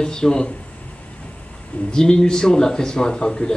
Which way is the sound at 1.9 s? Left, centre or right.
Centre.